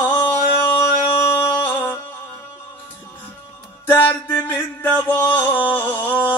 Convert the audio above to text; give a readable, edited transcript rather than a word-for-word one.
دردیمین دواسی.